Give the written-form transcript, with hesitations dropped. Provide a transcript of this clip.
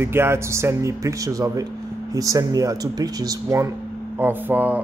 The guy to send me pictures of it. He sent me two pictures, one of